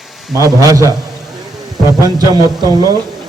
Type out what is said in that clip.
మా భాష ప్రపంచం మొత్తంలో.